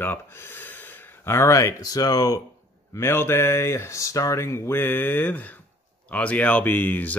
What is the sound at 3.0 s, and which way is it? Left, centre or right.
Speech, left.